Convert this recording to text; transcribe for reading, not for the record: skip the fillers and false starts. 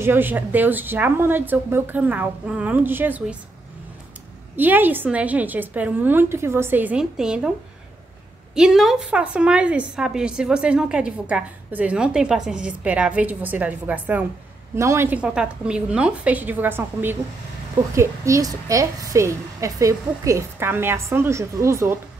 Deus já monetizou o meu canal, com o nome de Jesus. E é isso, né, gente? Eu espero muito que vocês entendam. E não façam mais isso, sabe, gente? Se vocês não querem divulgar, vocês não têm paciência de esperar a vez de vocês da divulgação, não entre em contato comigo, não feche divulgação comigo, porque isso é feio. É feio porque ficar ameaçando os outros.